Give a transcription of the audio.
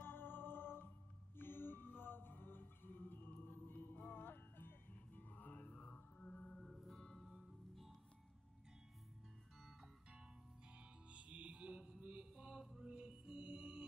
You love her too. I love her. She gives me everything.